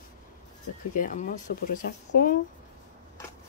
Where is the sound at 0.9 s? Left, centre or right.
Left.